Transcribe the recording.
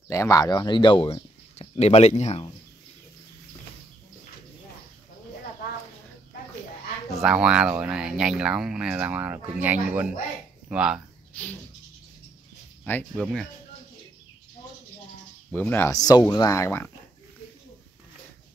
Để em vào cho nó đi đâu rồi? Để ba lĩnh nào. Ra hoa rồi này, nhanh lắm, này ra hoa rồi cực nhanh luôn. Vâng. Đấy, bướm kìa. Bướm là sâu nó ra các bạn.